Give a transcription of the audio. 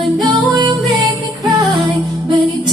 I know you make me cry when you.